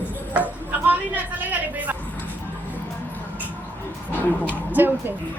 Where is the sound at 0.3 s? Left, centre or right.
Right.